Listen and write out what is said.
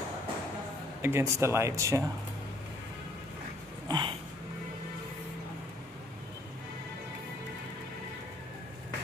Against the light siya.